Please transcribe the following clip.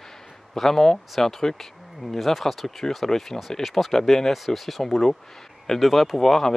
Vraiment, c'est un truc, les infrastructures, ça doit être financé. Et je pense que la BNS, c'est aussi son boulot. Elle devrait pouvoir